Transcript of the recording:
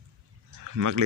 มัก